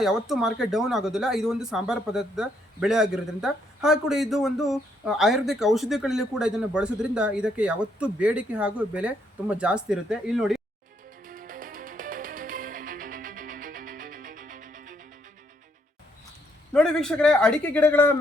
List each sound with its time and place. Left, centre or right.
0.0 s speech: centre
11.3 s music: right
16.7 s speech: centre